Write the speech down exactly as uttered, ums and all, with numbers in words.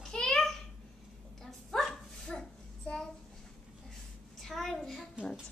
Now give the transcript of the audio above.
Here, the fox said the time. That's